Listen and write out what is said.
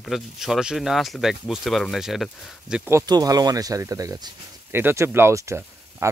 আপনারা সরাসরি না আসলে বুঝতে পারবেন না শাড়িটা যে কত ভালো মানের শাড়িটা দেখাচ্ছে। এটা হচ্ছে ব্লাউজটা। আর